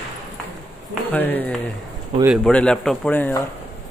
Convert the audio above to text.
हाय ओए, बड़े लैपटॉप पड़े हैं यार।